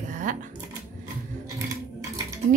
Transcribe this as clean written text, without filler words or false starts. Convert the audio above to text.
Ini.